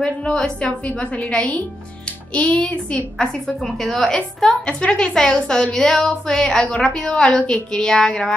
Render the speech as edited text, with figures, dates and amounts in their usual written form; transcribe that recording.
Verlo, este outfit va a salir ahí. Y sí, así fue como quedó esto. Espero que les haya gustado el video. Fue algo rápido, algo que quería grabar.